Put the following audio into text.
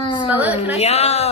Smell it? Can I smell it?